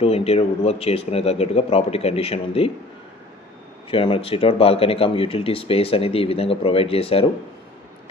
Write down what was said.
Interior wood work చేసుకునే తగ్గట్టుగా property condition ఉంది. చూడండి, మనకి sitout balcony cum utility space అనేది ఈ విధంగా ప్రొవైడ్ చేశారు.